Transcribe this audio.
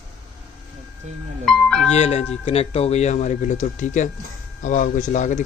ये लें जी, कनेक्ट हो गई है हमारी ब्लूटूथ, ठीक है। अब आपको चला के।